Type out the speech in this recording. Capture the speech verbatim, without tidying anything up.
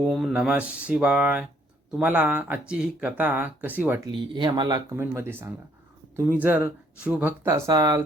ओम नमः शिवाय. तुम्हाला आजची ही कथा कशी वाटली हे आम्हाला कमेंटमध्ये सांगा. तुम्ही जर शिवभक्त असाल.